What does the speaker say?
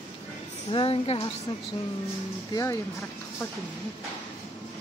За, ингээ харсан чинь био юм харагдахгүй юм.